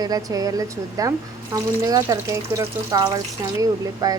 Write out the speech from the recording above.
ఎలా చేయాలో చూద్దాం. ముందుగా తలకాయ కూరకు కావాల్సినవి ఉల్లిపాయలు.